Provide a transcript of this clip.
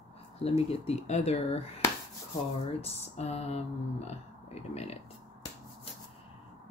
Let me get the other cards. Wait a minute.